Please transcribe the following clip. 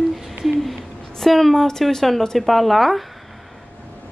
Så de här tog sönder typ alla.